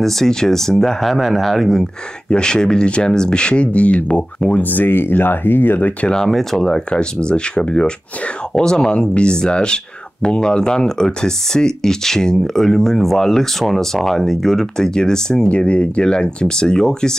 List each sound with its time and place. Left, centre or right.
0.0 s speech: centre
2.2 s speech: centre; by 5.9 s left
6.2 s speech: centre
6.6 s speech: centre
15.4 s speech: left